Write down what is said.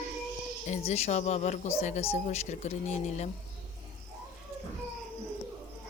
এই যে সব আবার গোছায় গেছে, পরিষ্কার করে নিয়ে নিলাম।